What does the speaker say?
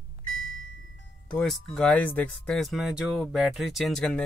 तो इस गाइस देख सकते हैं इसमें जो बैटरी चेंज करने।